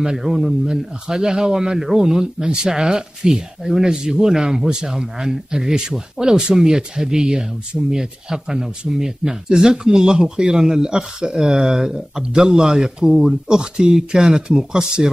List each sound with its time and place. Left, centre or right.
0.0 s speech: centre
13.6 s speech: centre